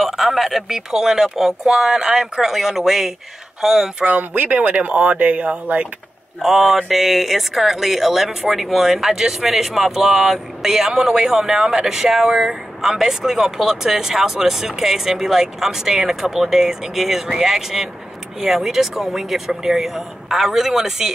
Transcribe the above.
I'm about to be pulling up on Quaun. I am currently on the way home from, we've been with them all day, y'all. Like, all day. It's currently 11:41. I just finished my vlog. But yeah, I'm on the way home now. I'm at the shower. I'm basically gonna pull up to his house with a suitcase and be like, I'm staying a couple of days and get his reaction. Yeah, we just gonna wing it from there, y'all. I really want to see